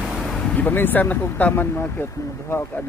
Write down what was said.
Gipaminsar na kog taman, mga cute, mga duha ka.